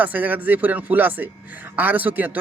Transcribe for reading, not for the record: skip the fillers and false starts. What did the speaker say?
আছে, এই জায়গাতে যে পরিমাণ ফুল আছে, আরে সকিনা।